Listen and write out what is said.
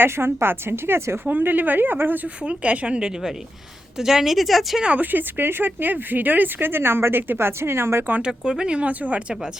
Cash on পাচ্ছেন, ঠিক আছে? হোম ডেলিভারি, আবার হচ্ছে full cash on delivery. তো যারা নিতে চাচ্ছেন অবশ্যই স্ক্রিনশট নিয়ে ভিডিওর স্ক্রিনে যে নাম্বার দেখতে পাচ্ছেন এই নাম্বারে কন্ট্যাক্ট করবেন, ইমো আছে, হোয়াটসঅ্যাপ আছে।